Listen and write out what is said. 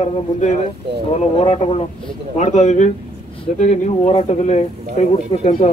ಮುಂದೆ ಇದೆ. ನಾವೆಲ್ಲ ಹೋರಾಟಗಳನ್ನ ಮಾಡ್ತಾ ಇದೀವಿ. ಜೊತೆಗೆ ನೀವು ಹೋರಾಟದಲ್ಲಿ ಕೈಗೂಡಿಸ್ಬೇಕಂತ.